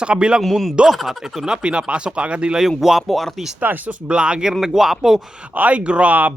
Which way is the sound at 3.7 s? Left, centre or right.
Right.